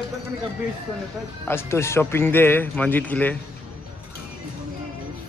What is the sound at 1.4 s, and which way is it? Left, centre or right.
Speech, centre.